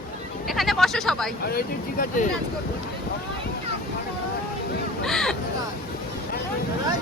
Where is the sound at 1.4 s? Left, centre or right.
Left.